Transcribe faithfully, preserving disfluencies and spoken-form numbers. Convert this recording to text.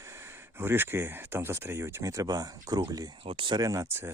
Горішки там застряють. Мені треба круглі. От сирена — це.